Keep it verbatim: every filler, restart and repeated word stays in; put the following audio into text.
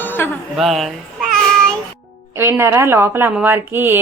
Bye. విన్నారా, లోపల అమ్మవారికి.